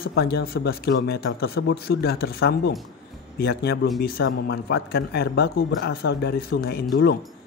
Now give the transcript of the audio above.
Sepanjang 11 km tersebut sudah tersambung. Pihaknya belum bisa memanfaatkan air baku berasal dari Sungai Indulung.